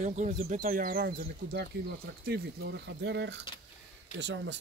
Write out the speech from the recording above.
היום קוראים לזה בית היערן, זה נקודה כאילו אטרקטיבית לאורך הדרך. יש שם.